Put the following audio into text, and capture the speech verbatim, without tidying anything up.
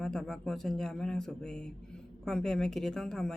มาตัปปะโกชัญญามะนังสุเว ความเพียรเป็นกิจที่ต้องทำวัน